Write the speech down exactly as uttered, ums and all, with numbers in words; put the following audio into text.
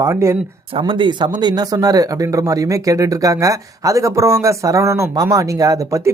பாண்டியன் சம்மந்தி சம்மந்தி என்ன சொன்னாரு அப்படின்ற மாதிரியுமே கேட்டுட்டு இருக்காங்க. அதுக்கப்புறம் அவங்க சரவணனும், மாமா நீங்க அதை பத்தி